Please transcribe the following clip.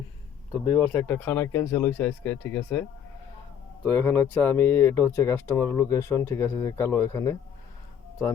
তো ভিউয়ার্স, একটা খানা ক্যান্সেল হয়েছে আজকে, ঠিক আছে। তো এখানে হচ্ছে আমি, এটা হচ্ছে কাস্টমার লোকেশন, ঠিক আছে, যে কালো এখানে। তো।